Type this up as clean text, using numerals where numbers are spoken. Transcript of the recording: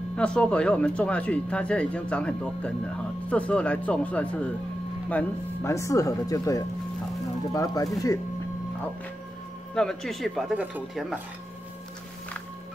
那缩口以后，我们种下去，它现在已经长很多根了哈。这时候来种算是蛮适合的，就对了。好，那我们就把它摆进去。好，那我们继续把这个土填满。